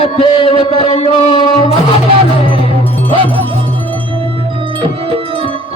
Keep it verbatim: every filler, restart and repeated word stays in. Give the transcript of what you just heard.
देव तर यो वागले.